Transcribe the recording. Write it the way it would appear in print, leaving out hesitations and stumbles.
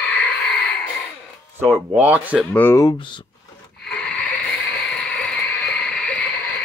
So it walks, it moves.